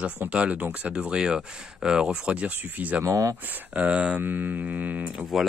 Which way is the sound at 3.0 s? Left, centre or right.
Right.